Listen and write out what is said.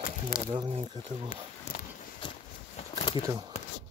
Да, давненько это было. Какие там.